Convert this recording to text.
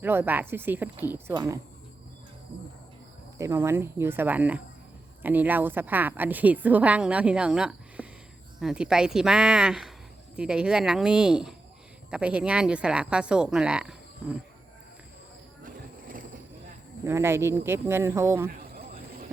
100 บาท 14,000 กีบช่วงนั้น แต่มาวันอยู่สวรรค์นะ อันนี้เราสภาพอดีตสู่ฟังเนาะพี่น้องเนาะ ที่ไปที่มา ที่ได้เฮือนหลังนี้ ก็ไปเห็นงานอยู่สลากพระโศกนั่นแหละ มาได้ดินเก็บเงินโฮม